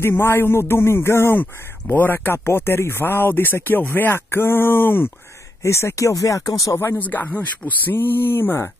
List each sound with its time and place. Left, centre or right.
0.0 s a man's voice: left
7.0 s a man's voice: left